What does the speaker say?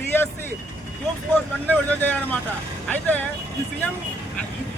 DSC groups post వెంటనే విడుదల చేయాలన్నమాట. అయితే ఈ సీఎం.